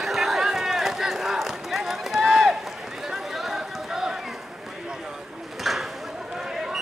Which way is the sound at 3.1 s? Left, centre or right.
Centre.